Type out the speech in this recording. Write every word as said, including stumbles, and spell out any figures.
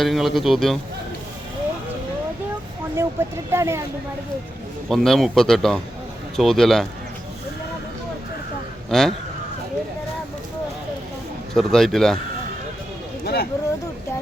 കാര്യങ്ങളൊക്കെ ചോദ്യം? ചോദ്യം ഒന്നേ മുപ്പത്തെട്ടാണ് രണ്ടുമാര് ചോദിച്ചത്. ഒന്നേ മുപ്പത്തെട്ടോ ചോദ്യം അല്ലേ? നമുക്ക് കുറച്ച് കൊടുക്കാം. ഏ? ചെറിയ നമുക്ക് കുറച്ച് കൊടുക്കാം. ചെറുതായിട്ടില്ലേ? ചെറുത്.